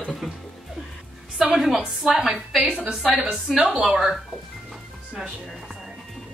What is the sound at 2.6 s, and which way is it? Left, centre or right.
Speech, right.